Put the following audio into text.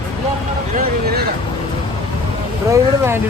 Driver വേണ്ടി.